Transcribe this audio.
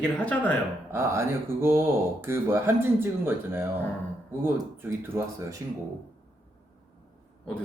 얘기를 하잖아요. 아, 아니요. 그거 그 뭐야, 한진 찍은 거 있잖아요. 그거 저기 들어왔어요, 신고. 어디?